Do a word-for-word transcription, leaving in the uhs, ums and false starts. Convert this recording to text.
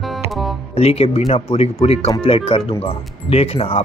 अली के बिना पूरी की पूरी कंप्लीट कर दूंगा, देखना आप।